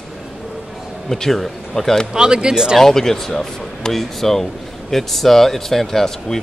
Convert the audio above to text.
Material, okay? All the good stuff. All the good stuff. So it's fantastic.